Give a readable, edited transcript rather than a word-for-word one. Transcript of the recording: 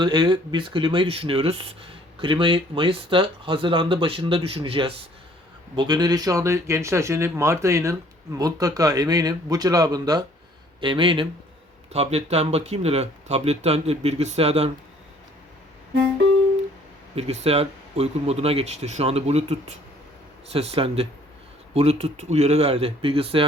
Biz klimayı düşünüyoruz. Klimayı Mayıs'ta, Haziran'da başında düşüneceğiz. Bugün de şu anda gençler, şimdi Mart ayının mutlaka eminim bu cevabında eminim. Tabletten bakayım da tabletten bilgisayardan bilgisayar uyku moduna geçti. Şu anda Bluetooth seslendi. Bluetooth uyarı verdi. Bilgisayar.